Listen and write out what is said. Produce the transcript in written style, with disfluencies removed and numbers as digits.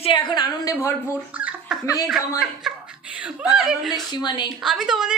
এখন আনন্দে ভরপুর, মেয়ে জামাই, আর আনন্দের সীমা নেই। আমি তোমাদের।